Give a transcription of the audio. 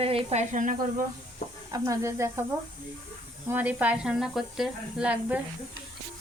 এই পায়েস রান্না করব আপনাদের দেখাবো। আমার এই পায়েস রান্না করতে লাগবে।